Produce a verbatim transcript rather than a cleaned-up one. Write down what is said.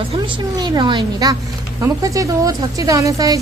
삼십 밀리미터 병아입니다. 너무 크지도 작지도 않은 사이즈.